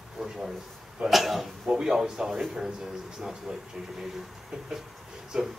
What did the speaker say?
Martial artist. But what we always tell our interns is it's not too late to change your major. So.